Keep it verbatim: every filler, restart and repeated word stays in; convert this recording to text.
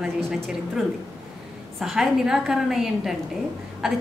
చేసిన చరిత్ర ఉంది. సహాయ నిరాకరణ ఏంటంటే అది.